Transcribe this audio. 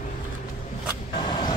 (no speech)